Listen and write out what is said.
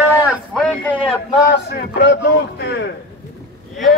Выкинет наши продукты!